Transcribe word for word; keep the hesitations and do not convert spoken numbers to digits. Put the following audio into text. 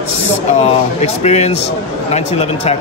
Uh, experience nineteen eleven Tactical.